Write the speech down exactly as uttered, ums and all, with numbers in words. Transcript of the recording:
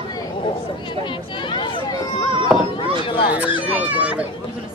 No such thing as Here we go, baby.